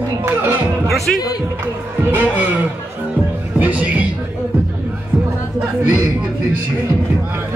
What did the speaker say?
Yoshi. Bon, les Giri. Les Giri.